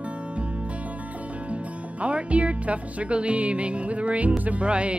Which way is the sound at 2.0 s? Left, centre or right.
Right.